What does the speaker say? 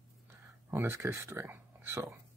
In this case, string. So.